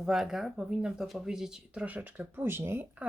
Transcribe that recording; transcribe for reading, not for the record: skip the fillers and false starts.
Uwaga, powinnam to powiedzieć troszeczkę później,